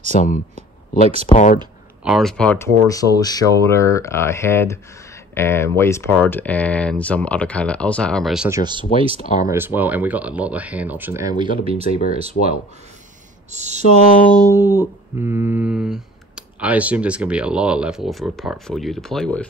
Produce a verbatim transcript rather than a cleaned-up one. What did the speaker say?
Some legs part, arms part, torso, shoulder, uh, head, and waist part, and some other kind of outside armor such as waist armor as well. And we got a lot of hand option, and we got a beam saber as well. So, hmm, I assume there's gonna be a lot of leftover part for you to play with.